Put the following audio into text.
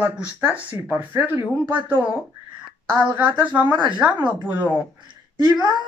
Acostar-s'hi per fer-li un petó, el gat es va marejar amb la pudor i va